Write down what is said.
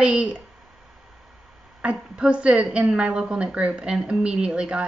I posted in my local knit group and immediately got